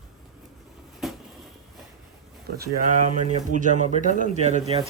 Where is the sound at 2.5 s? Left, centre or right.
Right.